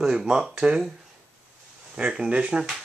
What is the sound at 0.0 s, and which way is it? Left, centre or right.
Speech, centre.